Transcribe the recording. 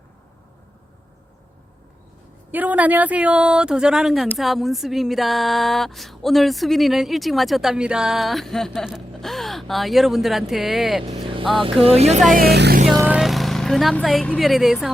여러분 안녕하세요. 도전하는 강사 문수빈입니다. 오늘 수빈이는 일찍 마쳤답니다. 여러분들한테 그 여자의 이별, 그 남자의 이별에 대해서.